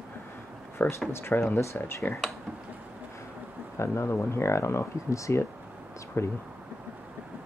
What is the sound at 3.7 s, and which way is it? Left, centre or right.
Speech, left.